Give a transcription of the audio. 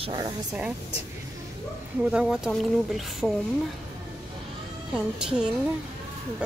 شعرها ساعات، ودوت عاملينه بالفوم Pantene.